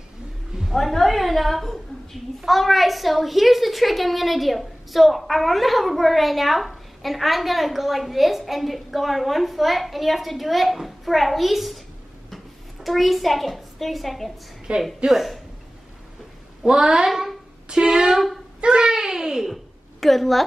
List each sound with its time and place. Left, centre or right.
0.7 s a woman's voice: centre
12.8 s a woman's voice: centre
14.7 s speech: right
15.0 s a woman's voice: centre
16.6 s speech: centre
17.1 s speech: centre
17.6 s speech: right
18.1 s a woman's voice: centre
18.6 s a child's voice: right; by 20.4 s centre